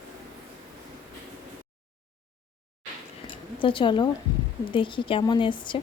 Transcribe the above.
তো চলো দেখি কেমন এসছে।